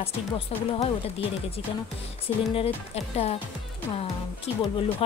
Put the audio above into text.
Plastic বস্তাগুলো হয় ওটা দিয়ে রেখেছি, কেন সিলিন্ডারের একটা কি বলবো লোহার।